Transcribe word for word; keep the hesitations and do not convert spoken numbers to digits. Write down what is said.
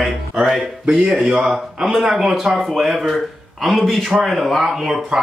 All right, but yeah, y'all, I'm not gonna talk forever. I'm gonna be trying a lot more products.